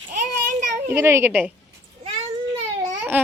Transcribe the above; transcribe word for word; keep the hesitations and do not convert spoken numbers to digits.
ഇതിലൊഴിക്കട്ടെ? ആ.